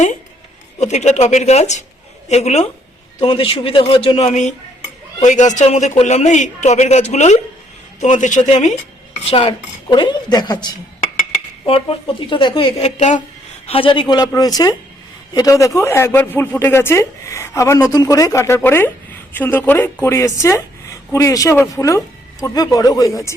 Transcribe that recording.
প্রত্যেকটা টবের গাছ, এগুলো তোমাদের সুবিধা হওয়ার জন্য আমি ওই গাছটার মধ্যে করলাম না, এই টবের গাছগুলোই তোমাদের সাথে আমি সার করে দেখাচ্ছি। পরপর প্রত্যেকটা দেখো, একটা হাজারি গোলাপ রয়েছে, এটাও দেখো একবার ফুল ফুটে গেছে, আবার নতুন করে কাটার পরে সুন্দর করে কুড়ি এসছে, কুড়ি এসে আবার ফুলও ফুটবে, বড় হয়ে গেছে।